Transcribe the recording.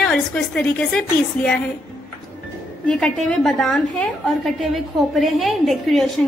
और इसको इस तरीके से पीस लिया है। ये कटे हुए बादाम हैं और कटे हुए खोपरे हैं डेकोरेशन।